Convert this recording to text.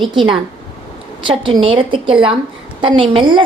நெருக்கினான். சற்று நேரத்துக்கெல்லாம் தன்னை மெல்ல